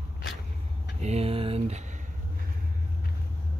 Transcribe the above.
And